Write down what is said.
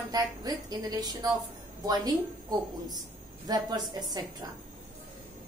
Contact with inhalation of boiling cocoons, vapors, etc.